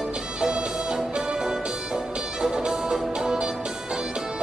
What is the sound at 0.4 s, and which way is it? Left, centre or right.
Music, centre.